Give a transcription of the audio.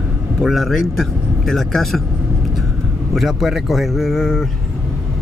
Por la renta de la casa. O sea, puede recoger.